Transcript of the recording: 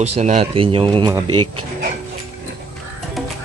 Na natin yung mga biik.